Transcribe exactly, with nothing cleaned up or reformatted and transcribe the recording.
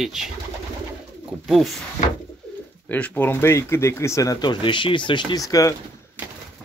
Aici, cu puf. Deci porumbei cât de cât sănătoși, deși să știți că